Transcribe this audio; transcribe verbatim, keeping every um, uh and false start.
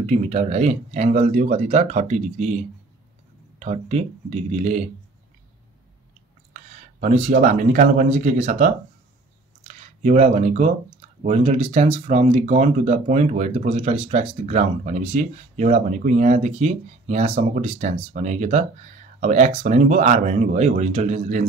Fifty metre है। Angle दियो कति त? Thirty degree, thirty डिग्रीले। भनेपछि अब हामीले निकाल्नुपर्ने चाहिँ के के छ त? एउटा भनेको horizontal distance from the gun to the point where the projectile strikes the ground भनेपछि एउटा भनेको यहाँदेखि यहाँसम्मको डिस्टेन्स भनेको के त? अब एक्स भने नि भयो, आर भने नि भयो है। Horizontal range.